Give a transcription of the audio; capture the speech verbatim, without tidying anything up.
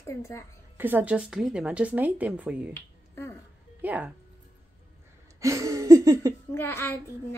Because I just glued them. I just made them for you. Oh. Yeah. I'm gonna add.